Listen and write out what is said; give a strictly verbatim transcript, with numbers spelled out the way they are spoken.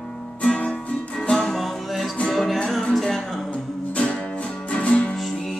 Come on, let's go downtown. She